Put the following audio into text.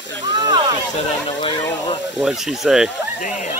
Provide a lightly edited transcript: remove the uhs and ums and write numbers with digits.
She said on the way over. What'd she say? Damn.